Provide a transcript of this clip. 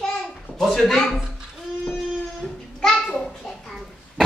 Was für ein Ding? Ganz hochklettern.